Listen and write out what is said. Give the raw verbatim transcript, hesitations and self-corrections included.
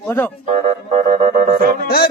বসো। এই।